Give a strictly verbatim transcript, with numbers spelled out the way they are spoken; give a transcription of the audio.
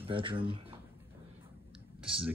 Bedroom. This is the